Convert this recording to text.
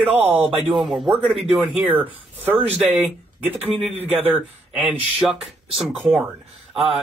It all by doing what we're going to be doing here Thursday. Get the community together and shuck some corn.